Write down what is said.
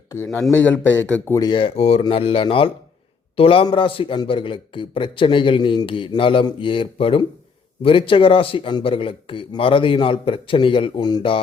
நன்மைகள் பயக்கக்கூடிய ஓர் நல்ல நாள். துலாம் ராசி அன்பர்களுக்கு பிரச்சனைகள் நீங்கி நலம் ஏற்படும். விருச்சக ராசி அன்பர்களுக்கு மறதியினால் பிரச்சனைகள் உண்டா.